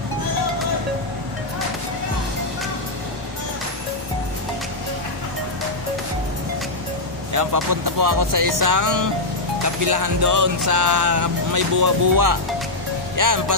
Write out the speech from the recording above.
Yan, papunta po ako sa isang kapilahan doon sa may buwa-buwa. Yan,